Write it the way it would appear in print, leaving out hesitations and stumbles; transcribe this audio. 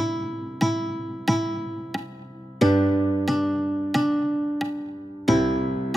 (no speech)